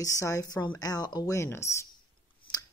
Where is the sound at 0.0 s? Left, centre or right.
Centre.